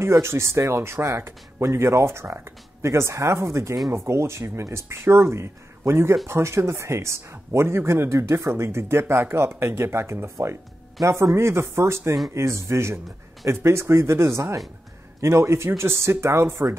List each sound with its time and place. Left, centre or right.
0.0 s speech: right